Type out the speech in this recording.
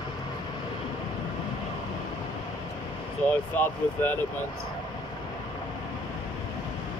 So I start with the elements.